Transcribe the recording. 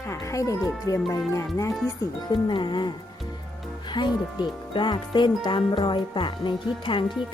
ค่ะให้เด็กๆเตรียมใบงานหน้าที่4ขึ้นมา ให้เด็กๆลากเส้นตามรอยปะในทิศทางที่